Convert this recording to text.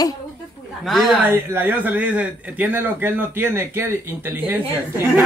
Nada. La Yosa le dice, tiene lo que él no tiene, ¿qué? Inteligencia.